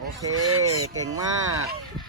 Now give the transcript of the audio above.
โอเค เก่งมาก